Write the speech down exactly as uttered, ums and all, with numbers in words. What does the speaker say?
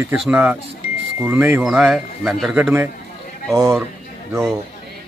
Krishna school में ही होना है, महेंद्रगढ़ में, और जो।